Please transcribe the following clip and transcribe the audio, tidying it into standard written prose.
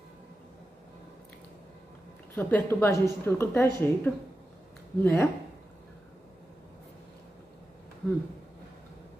Só perturba a gente de tudo quanto é jeito, né?